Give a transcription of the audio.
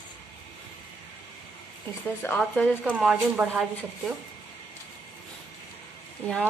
इस तरह से आप चाहे इसका मार्जिन बढ़ा भी सकते हो। यहाँ।